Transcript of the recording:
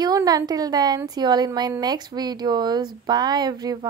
Tuned until then, see you all in my next videos. Bye everyone.